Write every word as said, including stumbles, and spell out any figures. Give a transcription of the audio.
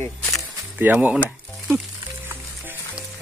Diamuk meneh.